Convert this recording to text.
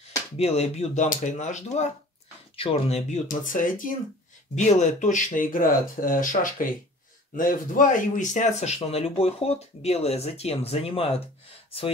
Белые бьют дамкой на h2, черные бьют на c1. Белые точно играют шашкой на f2, и выясняется, что на любой ход белые затем занимают свои